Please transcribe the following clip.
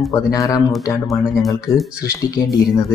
16-ാം നൂറ്റാണ്ടുമാണ് ഞങ്ങൾക്ക് സൃഷ്ടിക്കേണ്ടിയിരുന്നത്.